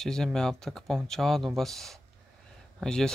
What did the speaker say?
चीज़ें मैं आप तक पहुंचा दूं बस। ये।